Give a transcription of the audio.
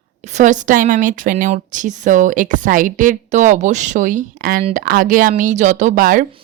First time আমি ট্রেনে উঠছি, সো এক্সাইটেড তো অবশ্যই। অ্যান্ড আগে আমি যতবার